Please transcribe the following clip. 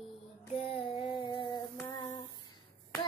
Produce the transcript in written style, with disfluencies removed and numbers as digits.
ग म.